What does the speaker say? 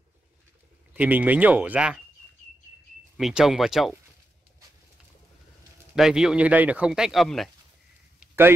Thì mình mới nhổ ra, mình trồng vào chậu. Đây, ví dụ như đây là không tách âm này. Cây.